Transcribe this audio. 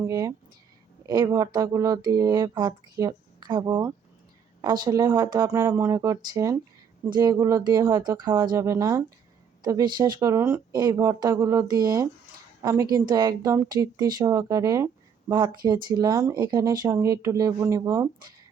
এই ভর্তাগুলো দিয়ে ভাত খাবো। আসলে হয়তো আপনারা মনে করছেন যে এগুলো দিয়ে হয়তো খাওয়া যাবে না, তো বিশ্বাস করুন এই ভর্তাগুলো দিয়ে আমি কিন্তু একদম তৃপ্তি সহকারে ভাত খেয়েছিলাম। এখানে সঙ্গে একটু লেবু নিব।